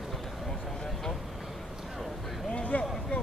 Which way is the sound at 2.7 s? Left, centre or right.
Left.